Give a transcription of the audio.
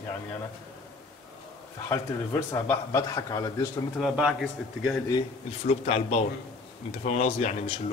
يعني أنا في حاله ال reverse أنا بضحك على ال digital meter، أنا بعكس اتجاه الايه؟ ال flow بتاع ال power. انت فاهم قصدي؟ يعني مش اللي.